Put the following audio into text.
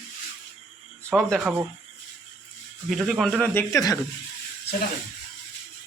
সব দেখাবো, ভিডিওটি কন্টিনিউ দেখতে থাকবে। সেটা।